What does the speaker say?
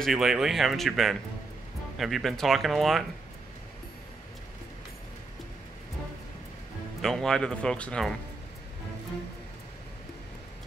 Busy lately, haven't you been? Have you been talking a lot? Don't lie to the folks at home.